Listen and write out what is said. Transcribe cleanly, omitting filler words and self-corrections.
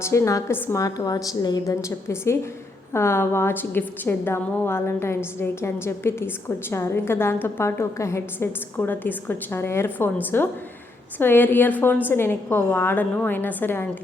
నాకు smart watch లేదని చెప్పేసి వాచ్ గిఫ్ట్ చేద్దాము వాలంటైన్స్ డేకి అని చెప్పి తీసుకొచ్చారు. ఇంకా దాంతోపాటు ఒక హెడ్సెట్స్ కూడా తీసుకొచ్చారు, ear phones. So ear phones నేను ఎక్కువ వాడను, అయినా సరే ఆయన.